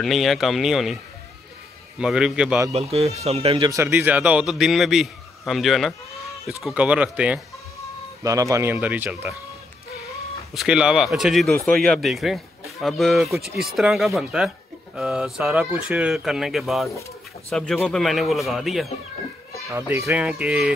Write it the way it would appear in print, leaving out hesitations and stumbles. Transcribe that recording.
नहीं है, कम नहीं होनी मगरिब के बाद, बल्कि समटाइम जब सर्दी ज़्यादा हो तो दिन में भी हम जो है ना इसको कवर रखते हैं, दाना पानी अंदर ही चलता है। उसके अलावा अच्छा जी दोस्तों, ये आप देख रहे हैं अब कुछ इस तरह का बनता है। सारा कुछ करने के बाद सब जगहों पे मैंने वो लगा दिया। आप देख रहे हैं कि।